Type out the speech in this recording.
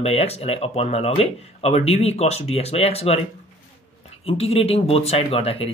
By x, यसलाई अपनमा लगेँ। अब dv equals to dx by x गरेँ। Integrating both side गर्दाखेरि।